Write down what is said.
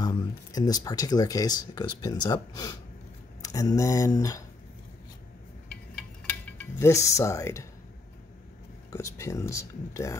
In this particular case, it goes pins up. And then this side goes pins down.